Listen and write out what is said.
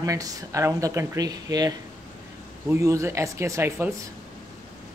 Around the country here who use SKS rifles.